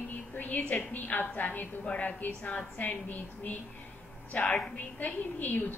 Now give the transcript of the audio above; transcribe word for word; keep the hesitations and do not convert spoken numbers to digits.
तो ये चटनी आप चाहें तो वड़ा के साथ, सैंडविच में, चाट में, कहीं भी यूज।